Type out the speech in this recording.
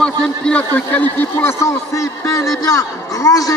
Troisième pilote qualifié pour l'instant, c'est bel et bien Granger.